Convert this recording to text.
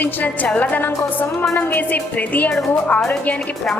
చల్లదనం కోసం మనం వేసే ప్రతి అడుగు ఆరోగ్యానికి ప్రమాదం.